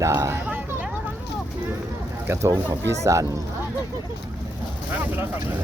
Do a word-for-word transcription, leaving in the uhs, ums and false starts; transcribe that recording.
ดา กระทงของพี่ซัน